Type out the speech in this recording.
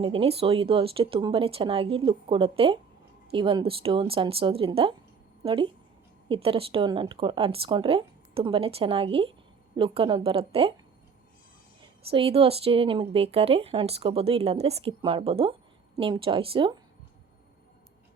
So ಇದು ಅಷ್ಟೇ ತುಂಬಾ ಚೆನ್ನಾಗಿ ಲುಕ್ ಕೊಡುತ್ತೆ ಈ ಒಂದು ಸ್ಟೋನ್ಸ್ ಅಂಟಿಸೋದ್ರಿಂದ. ನೋಡಿ, ಈ ಥರ ಸ್ಟೋನ್ ಅಂಟಿಸ್ಕೊಂಡ್ರೆ ತುಂಬಾ ಚೆನ್ನಾಗಿ ಲುಕ್ ಅನ್ನೋದು ಬರುತ್ತೆ. ಸೊ ಇದು ಅಷ್ಟೇ, ನಿಮಗೆ ಬೇಕಾದ್ರೆ ಅಂಟಿಸ್ಕೋಬೋದು, ಇಲ್ಲಾಂದರೆ ಸ್ಕಿಪ್ ಮಾಡ್ಬೋದು, ನಿಮ್ಮ ಚಾಯ್ಸು.